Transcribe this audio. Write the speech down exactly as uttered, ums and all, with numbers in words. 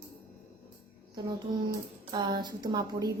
তো নতুন সুতো মা পরিয়ে।